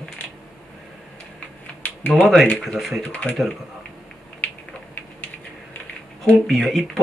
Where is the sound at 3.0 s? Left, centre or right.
Centre.